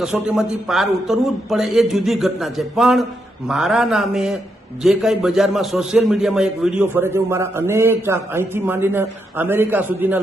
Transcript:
કસોટીમાંથી પાર ઉતરવું જ પડે એ જુદી ઘટના છે. પણ મારા નામે જે કંઈ બજારમાં સોશિયલ મીડિયામાં એક વિડીયો ફરે છે, એવું મારા અનેક અહીંથી માંડીને અમેરિકા સુધીના.